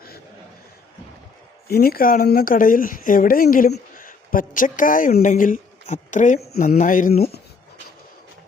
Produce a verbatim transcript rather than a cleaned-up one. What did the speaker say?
ഇനി കാണുന്ന കടയിൽ എവിടെയെങ്കിലും പച്ചക്കായ ഉണ്ടെങ്കിൽ അത്രയും നന്നായിരുന്നു.